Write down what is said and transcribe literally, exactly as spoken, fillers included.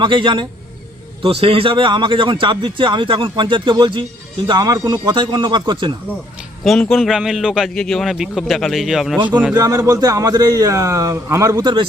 আমাকেই জানে। তো সেই হিসাবে আমাকে যখন চাপ দিচ্ছে, আমি তখন পঞ্চায়েতকে বলছি, কিন্তু আমার কোনো কথাই কর্ণপাত করছে না। কোন কোন গ্রামের লোক আজকে গিয়ে ওখানে বিক্ষোভ দেখালো এই যে আপনার কোন কোন সঙ্গে? গ্রামের বলতে আমাদের এই আহ, আমার বুথের বেশি।